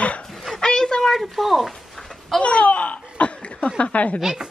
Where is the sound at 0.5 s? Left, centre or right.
Left.